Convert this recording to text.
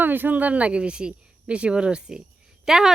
আমি সুন্দর নাকি বেশি বেশি বড় হচ্ছি।